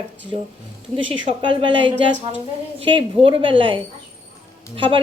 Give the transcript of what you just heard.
লাগছিল, কিন্তু সেই সকালবেলায় জাস্ট সেই ভোরবেলায় খাবার।